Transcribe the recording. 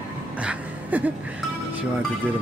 She wanted to do the